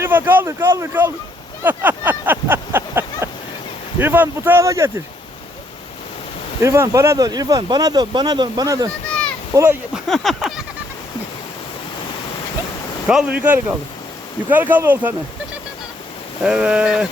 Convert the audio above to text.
İrfan kaldır, kaldır, kaldır. İrfan bu tarafa getir. İrfan bana dön, İrfan bana dön, bana dön, bana dön. Olay. Kaldır, yukarı kaldır. Yukarı kaldır oltanı. Evet.